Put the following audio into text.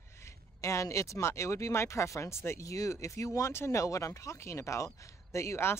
And it would be my preference that you, if you want to know what I'm talking about, that you ask.